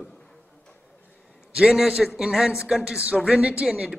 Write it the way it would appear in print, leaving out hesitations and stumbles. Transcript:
GNH has enhanced country's sovereignty and